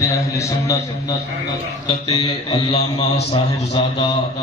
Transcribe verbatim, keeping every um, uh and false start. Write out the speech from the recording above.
अहले सुन्नत हज़रत अल्लामा साहिबज़ादा।